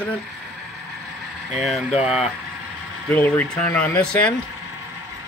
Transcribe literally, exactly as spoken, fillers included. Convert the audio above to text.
And uh, did a little return on this end.